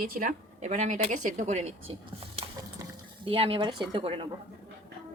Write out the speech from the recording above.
দিয়েছিলাম। এবারে আমি এটাকে সেদ্ধ করে নিচ্ছি। দিয়ে আমি এবারে সেদ্ধ করে নেবো।